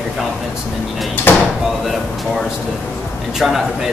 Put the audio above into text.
Your confidence, and then you can follow that up with bars and try not to pay.